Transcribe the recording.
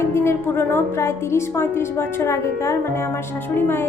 দিনের পুরনো, প্রায় 30-35 বছর আগেকার, মানে আমার শাশুড়ি মায়ের।